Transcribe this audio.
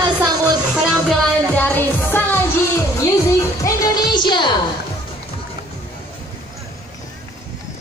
Sambut penampilan dari Sangaji Music Indonesia.